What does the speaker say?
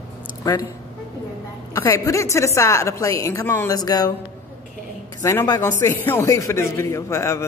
Ready? Okay, put it to the side of the plate and come on, let's go. Okay. Because ain't nobody gonna sit here and wait for this video forever.